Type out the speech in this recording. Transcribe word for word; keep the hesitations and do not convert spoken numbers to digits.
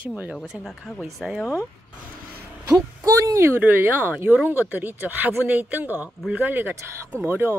심으려고 생각하고 있어요. 붓꽃류를요, 요런 것들 있죠. 화분에 있던 거 물관리가 조금 어려워.